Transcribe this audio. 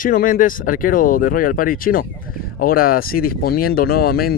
Chino Méndez, arquero de Royal Pari. Chino, ahora sí disponiendo nuevamente.